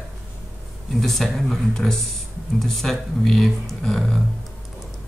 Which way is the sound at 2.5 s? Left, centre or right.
Centre.